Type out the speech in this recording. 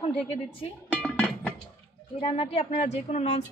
এখন ঢেকে দিচ্ছি। এই রান্নাটি আপনারা যে কোনো নন